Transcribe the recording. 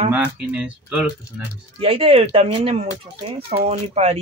Imágenes, todos los personajes. Y hay también de muchos, ¿eh? Sony, París.